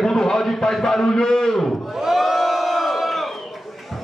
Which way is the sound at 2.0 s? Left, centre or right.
Centre.